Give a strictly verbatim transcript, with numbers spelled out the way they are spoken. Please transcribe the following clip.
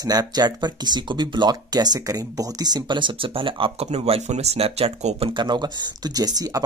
Snapchat पर किसी को भी ब्लॉक कैसे करें, बहुत ही सिंपल है। सबसे पहले आपको अपने मोबाइल फोन में स्नैपचैट को ओपन करना होगा। तो जैसे ही आप